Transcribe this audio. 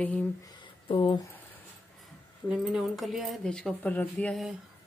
तो फ्लेम मैंने ऑन कर लिया है, देगचा ऊपर रख दिया है।